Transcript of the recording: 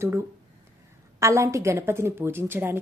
అలాంటి గణపతిని పూజించడానికి.